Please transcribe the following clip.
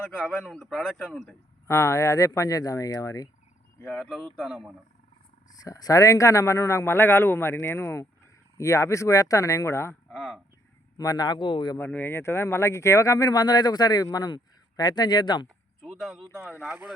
మనకు అవన్నీ ఉంటాయి, ప్రోడక్ట్ అని ఉంటాయి. అదే పని చేద్దాం ఇక మరి. ఇక అట్లా చూస్తాను మనం. సరే ఇంకా మరి నువ్వు నాకు మళ్ళీ కలువు మరి, నేను ఈ ఆఫీస్కి పోయేస్తాను నేను కూడా. మరి నాకు ఇక మరి నువ్వు ఏం చేస్తావు కానీ మళ్ళీ ఈ కేవా కంపెనీ మందులు అయితే ఒకసారి మనం ప్రయత్నం చేద్దాం. చూద్దాం చూద్దాం, అది నాకు కూడా.